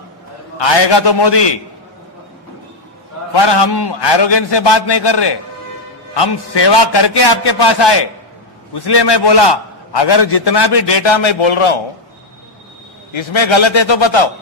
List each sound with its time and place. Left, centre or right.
0.6 s a man's voice: left
3.3 s a man's voice: left
13.1 s a man's voice: left